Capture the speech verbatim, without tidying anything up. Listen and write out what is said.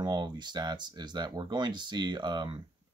From all of these stats is that we're going to see um,